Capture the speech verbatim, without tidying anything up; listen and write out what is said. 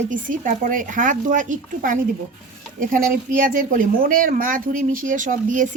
দিছি, তারপরে হাত ধোয়া একটু পানি দিব। এখানে আমি পেঁয়াজের কলি মনের মাধুরী মিশিয়ে সব দিয়েছি।